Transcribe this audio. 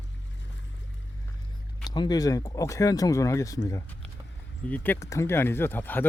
황도회장이 꼭 해안 청소를 하겠습니다. 이게 깨끗한 게 아니죠. 다 바다.